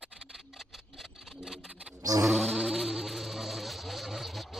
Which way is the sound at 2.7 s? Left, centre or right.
Centre.